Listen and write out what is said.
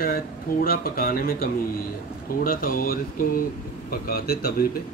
शायद थोड़ा पकाने में कमी हुई है, थोड़ा सा और इसको पकाते तवे पे।